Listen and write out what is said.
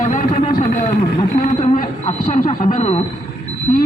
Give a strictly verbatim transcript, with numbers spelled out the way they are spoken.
जळगावच्या त्या सगळ्या घटनेनंतर मी अक्षरशः हादरलो की.